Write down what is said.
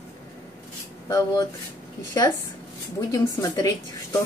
Вот. И сейчас будем смотреть, что